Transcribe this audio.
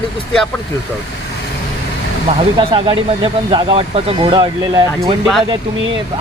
कुस्ती आपण खेळतो आहोत. महाविकास आघाडीमध्ये पण जागा वाटपाचं घोडं अडलेलं आहे. भिवंडीमध्ये तुम्ही.